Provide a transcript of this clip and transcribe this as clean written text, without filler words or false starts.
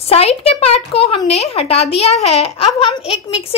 Side के part को हमने हटा दिया है। अब हम एक मिक्सी